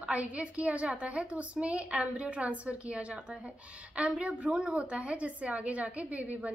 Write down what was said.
IVF किया जाता है तो उसमें एम्ब्रियो ट्रांसफ़र किया जाता है। एम्ब्रियो भ्रूण होता है जिससे आगे जाके बेबी।